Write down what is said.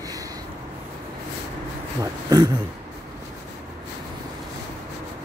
Right.